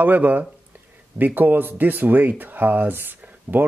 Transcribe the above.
However, because this weight has